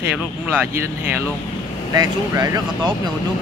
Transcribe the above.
Theo luôn cũng là dây đinh hè luôn, đang xuống rễ rất là tốt nha cô chú.